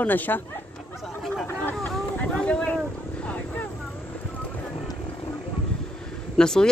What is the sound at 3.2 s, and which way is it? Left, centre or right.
Vehicle, left.